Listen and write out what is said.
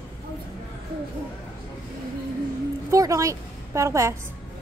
Fortnite Battle Pass.